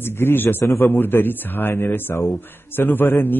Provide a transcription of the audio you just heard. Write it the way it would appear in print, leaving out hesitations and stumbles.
Grijă să nu vă murdăriți hainele sau să nu vă răniți.